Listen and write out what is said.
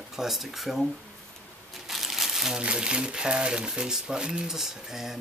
Plastic film on the D-pad and face buttons, and